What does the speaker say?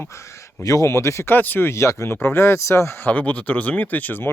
Його модифікацію, як він управляється, а ви будете розуміти, чи зможе.